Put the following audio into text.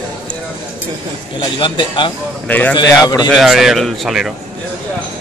El ayudante A. El ayudante A procede a abrir el salero.